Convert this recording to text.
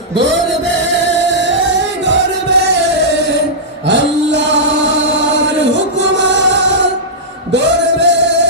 গড়বে গড়বে আল্লাহর হুকুমত গড়বে।